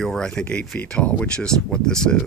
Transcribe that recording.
Over, I think, 8 feet tall, which is what this is.